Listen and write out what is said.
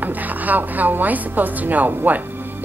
How am I supposed to know what